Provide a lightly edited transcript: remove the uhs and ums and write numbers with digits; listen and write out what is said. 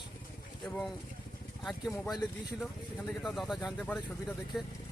এবং আজকে মোবাইলে দিয়েছিল, সেখান থেকে তার দাদা জানতে পারে ছবিটা দেখে।